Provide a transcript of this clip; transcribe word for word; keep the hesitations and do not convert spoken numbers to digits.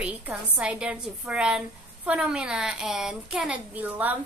Consider different phenomena and cannot be lumped.